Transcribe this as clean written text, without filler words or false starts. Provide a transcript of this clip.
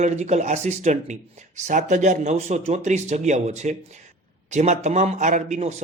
આસિસ્ટન્ટની 7934 જગ્યાઓ છે, જેમાં તમામ આરઆરબીનો.